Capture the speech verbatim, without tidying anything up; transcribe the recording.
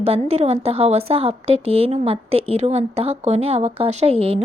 ಬಂದಿರುವಂತಹ ಹೊಸ ಅಪ್ಡೇಟ್ ಏನು ಮತ್ತು ಇರುವಂತಹ ಕೊನೆ ಅವಕಾಶ ಏನು?